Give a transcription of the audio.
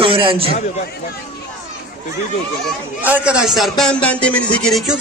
Öğrenci. Arkadaşlar ben ben demenize gerek yok.